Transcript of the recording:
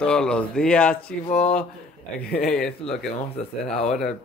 Todos los días, chivo. Okay, eso es lo que vamos a hacer ahora.